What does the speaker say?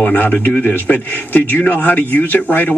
On how to do this, but did you know how to use it right away?